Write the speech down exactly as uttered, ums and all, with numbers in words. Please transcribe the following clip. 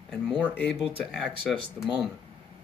and more able to access the moment.